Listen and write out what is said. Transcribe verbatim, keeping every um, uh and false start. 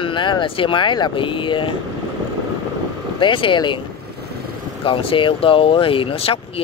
Là xe máy là bị té xe liền, còn xe ô tô thì nó sốc.